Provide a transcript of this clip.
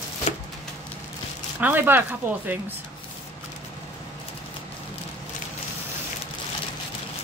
I only bought a couple of things.